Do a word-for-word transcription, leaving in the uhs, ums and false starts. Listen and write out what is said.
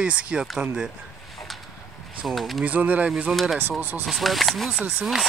好きやったんで、そう、溝狙い溝狙い、そうそうそう、そうやってスムースにスムース。